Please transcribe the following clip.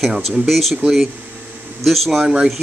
Counts. And basically, this line right